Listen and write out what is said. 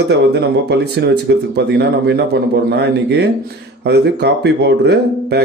வந்து நம்ம பளிச்சுன்னு வச்சுக்கிறதுக்கு பார்த்தீங்கன்னா நம்ம என்ன பண்ண போகிறோம்னா இன்றைக்கி அதாவது காப்பி பவுட்ரு.